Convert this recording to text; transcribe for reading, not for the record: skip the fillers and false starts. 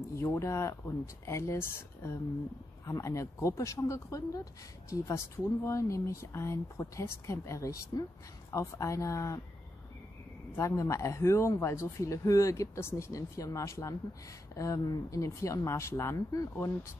Yoda und Alice haben eine Gruppe schon gegründet, die was tun wollen, nämlich ein Protestcamp errichten auf einer, sagen wir mal, Erhöhung, weil so viele Höhe gibt es nicht in den Vier- und Marschlanden, in den Vier- und Marschlanden. Und